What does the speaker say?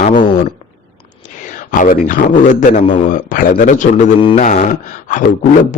ஞாபகம் வரும். அவர் ஞாபகத்தை நம்ம பல தடவை சொல்றதுன்னா அவருக்குள்ள.